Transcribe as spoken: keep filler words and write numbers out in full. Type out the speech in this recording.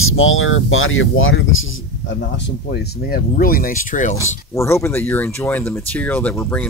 Smaller body of water. This is an awesome place, and they have really nice trails. We're hoping that you're enjoying the material that we're bringing.